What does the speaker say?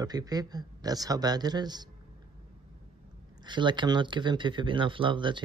Pipip? That's how bad it is? I feel like I'm not giving Pipip enough love that